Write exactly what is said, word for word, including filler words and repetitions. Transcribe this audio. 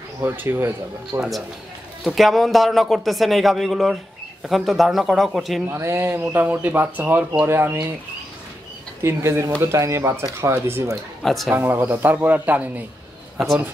ঠিক হয়ে যাবে, পড়ে যাবে। তো কেমন ধারণা করতেছেন এই গাভীগুলোর? এখন তো ধারণা করাও কঠিন। মানে মোটামুটি বাচ্চা হওয়ার পরে আমি তিন কেজির মতো টাইনিয়ে বাচ্চা খাওয়াই দিছি ভাই। আচ্ছা, বাংলা কথা, তারপর আর টানি নেই এখন।